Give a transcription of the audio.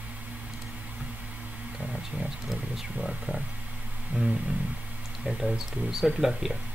Karachi has produced worker. Let us do settler here.